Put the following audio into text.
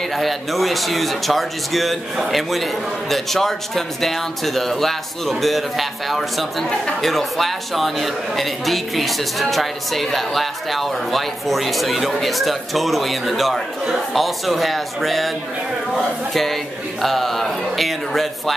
I had no issues. It charges good, and when the charge comes down to the last little bit of half hour or something, it'll flash on you and it decreases to try to save that last hour of light for you so you don't get stuck totally in the dark. Also has red, okay, and a red flash.